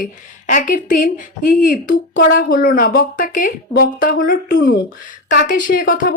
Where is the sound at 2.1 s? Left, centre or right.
Left.